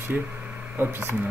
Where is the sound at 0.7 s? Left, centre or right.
Right.